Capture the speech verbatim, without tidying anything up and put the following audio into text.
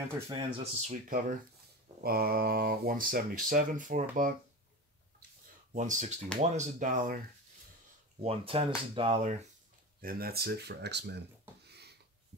Panther fans, that's a sweet cover. Uh, one seventy-seven for a buck. one sixty-one is a dollar. one ten is a dollar. And that's it for X-Men.